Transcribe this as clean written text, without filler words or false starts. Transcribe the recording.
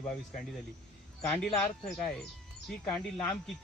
22 कांडी झाली. कांडीला अर्थ काय आहे? ती कांडी लांब किती?